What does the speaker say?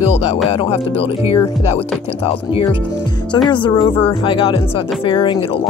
Built that way I don't have to build it here. That would take 10,000 years. So here's the rover. I got it inside the fairing. It'll